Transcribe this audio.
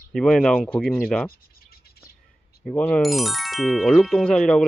이번에 나온 고기입니다. 이거는 그 얼룩동산이라고.